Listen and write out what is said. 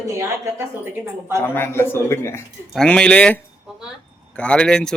யார் கரெக்டா சொல்றீங்க நாங்க பாக்குறோம். கமெண்ட்ல சொல்லுங்க. தங்கமயிலே, காலையில எழுந்துச்சு.